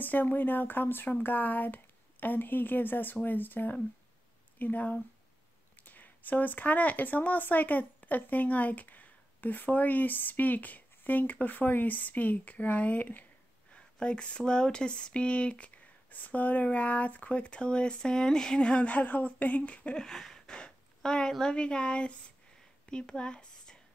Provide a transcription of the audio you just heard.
Wisdom, we know, comes from God, and He gives us wisdom. So it's almost like a thing like, before you speak, think before you speak, right? Like slow to speak, slow to wrath, quick to listen, that whole thing. All right, love you guys. Be blessed.